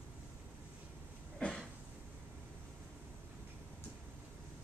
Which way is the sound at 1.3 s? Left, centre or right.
Centre.